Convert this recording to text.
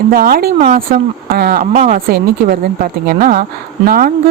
இந்த ஆடி மாதம் அமாவாசை என்னைக்கு வருதுன்னு பார்த்தீங்கன்னா 4